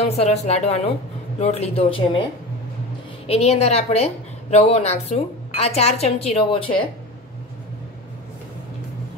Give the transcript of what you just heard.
સરસ લાડવાનો લોટ લીધો છે મેં. એની અંદર આપણે રવો નાખશું. આ 4 ચમચી રવો છે.